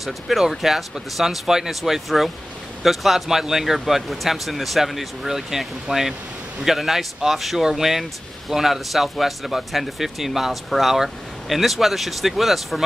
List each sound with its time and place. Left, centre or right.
0.0 s speech: centre